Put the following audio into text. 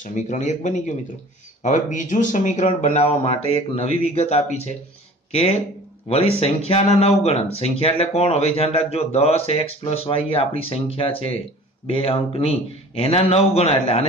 સમીકરણ એક બની ગયું મિત્રો. હવે બીજું સમીકરણ બનાવવા માટે એક નવી વિગત આપી છે કે વળી સંખ્યાના 9 ગણા. સંખ્યા એટલે કોણ? હવે ધ્યાન રાખજો, 10 x plus Y એ આપણી સંખ્યા છે બે અંકની, એના 9 ગણા એટલે આને.